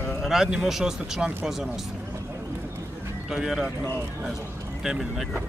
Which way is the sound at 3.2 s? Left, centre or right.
Centre.